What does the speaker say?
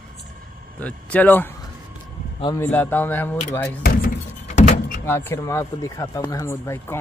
तो चलो अब मिलाता हूँ महमूद भाई से, आखिर मैं आपको दिखाता हूँ महमूद भाई कौन।